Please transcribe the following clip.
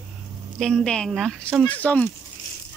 แดงๆนะส้มๆ